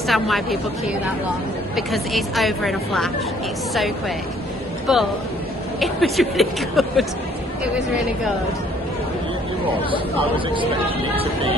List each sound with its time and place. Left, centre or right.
0.0 s a woman's voice: centre
1.8 s a woman's voice: centre
4.9 s a woman's voice: centre
10.3 s speech: centre